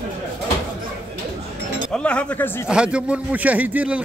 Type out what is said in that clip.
الله يحفظك الزيت. هادو من المشاهدين.